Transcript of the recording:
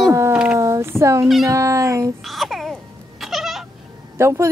Oh, so nice. Don't put